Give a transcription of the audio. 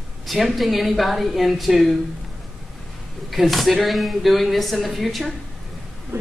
Tempting anybody into considering doing this in the future?